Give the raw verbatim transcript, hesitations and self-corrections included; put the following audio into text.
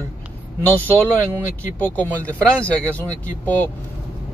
No solo en un equipo como el de Francia, que es un equipo